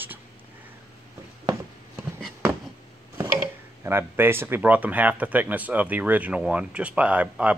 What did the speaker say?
And I basically brought them half the thickness of the original one, just by